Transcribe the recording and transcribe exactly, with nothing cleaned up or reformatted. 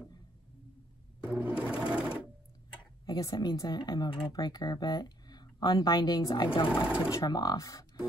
I guess that means I'm a rule breaker, but on bindings, I don't like to trim off.